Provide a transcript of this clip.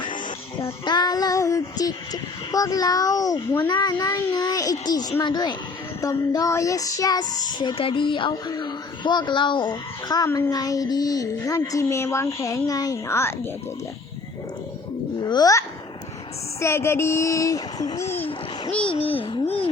ตาตาละหึกจิตพวกเราหัวหน้านั่นไงไอกิสมาด้วยตอมดอเยสชัสเซกดีเอา พวกเราฆ่ามันไงดีท่านจีเมวางแผนไงอ่ะเดี๋ยวเดี๋ยวเดี๋ยว เยอะ เซกดีนี่นี่นี่นี่